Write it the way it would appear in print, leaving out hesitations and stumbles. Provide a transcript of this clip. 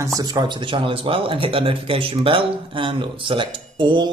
And subscribe to the channel as well, and hit that notification bell and select all.